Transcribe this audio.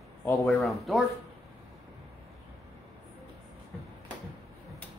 All the way around the door.